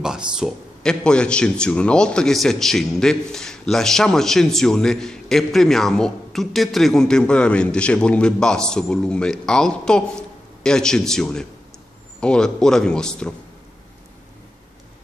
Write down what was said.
Basso e poi accensione. Una volta che si accende, lasciamo accensione e premiamo tutti e tre contemporaneamente, cioè volume basso, volume alto e accensione. Ora vi mostro.